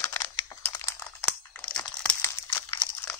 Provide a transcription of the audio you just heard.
(no speech)